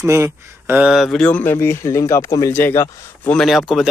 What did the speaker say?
में वीडियो में भी लिंक आपको मिल जाएगा, वो मैंने आपको बताया।